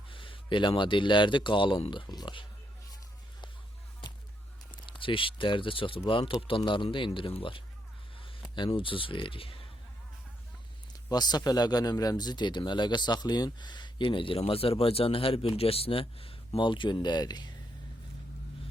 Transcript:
Belə modellərdir, qalındır bunlar. Çeşidləri də çoxdur. Bunların topdanlarında endirim var. Yəni ucuz veririk. WhatsApp əlaqə nömrəmizi dedim. Əlaqə saxlayın. Yenə deyirəm, Azərbaycanın hər bölgəsinə mal göndəririk.